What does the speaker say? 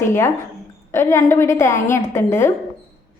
ഇല്ല. ഒരു 2 പിടി തേങ്ങ എടുത്തിട്ടുണ്ട്.